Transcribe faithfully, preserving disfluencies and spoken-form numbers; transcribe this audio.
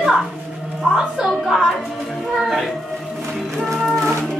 Also got her.